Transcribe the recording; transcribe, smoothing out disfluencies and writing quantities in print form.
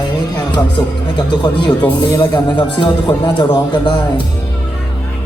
ให้แทนความสุขให้กับทุกคนที่อยู่ตรงนี้แล้วกันนะครับเชื่อว่าทุกคนน่าจะร้องกันได้